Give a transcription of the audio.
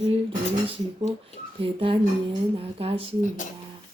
내리시고 베다니에 나가시니라.